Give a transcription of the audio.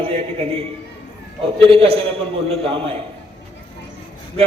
या ठिकाणी औपचारिक असायला पण बोलणं काम आहे. मी.